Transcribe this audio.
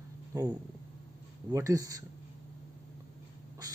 Now, what is